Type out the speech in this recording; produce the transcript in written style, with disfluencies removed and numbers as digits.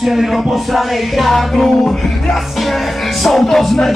Do posraných krátrů. Jasně, jsou to zmrdi.